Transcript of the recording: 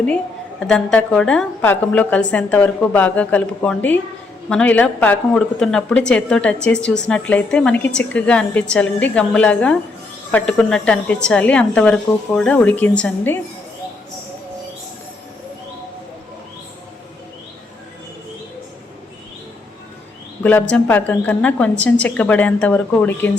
అదంతా కూడా పాకంలో కలిసేంత వరకు బాగా కలుపుకోండి. మనం ఇలా పాకం ఉడుకుతున్నప్పుడు చేత్తో టచ్ చేసి చూసినట్లయితే మనకి చిక్కగా అనిపించాలండి, గమ్ములాగా పట్టుకున్నట్టు అనిపించాలి. అంతవరకు కూడా ఉడికించండి. గులాబ్ జామ్ పాకం కన్నా కొంచెం చిక్కబడేంత వరకు.